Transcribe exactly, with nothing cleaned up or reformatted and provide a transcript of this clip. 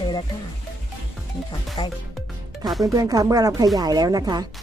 จอแล้วค่ะ นี่ค่ะใต้ ค่ะเพื่อนๆคะเมื่อเราขยายแล้วนะคะ